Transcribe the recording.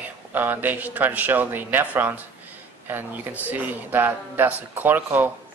They try to show the nephrons, and you can see that that's the cortical.